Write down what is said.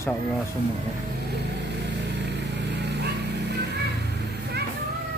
Masya Allah semua.